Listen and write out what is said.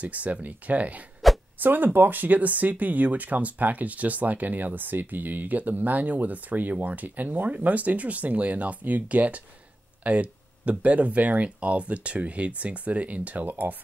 670K. So in the box, you get the CPU, which comes packaged just like any other CPU. You get the manual with a 3-year warranty, and most interestingly enough, you get the better variant of the two heatsinks that Intel are offering.